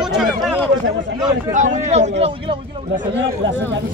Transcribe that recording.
A los amigos, a las amigas que están por la señalización.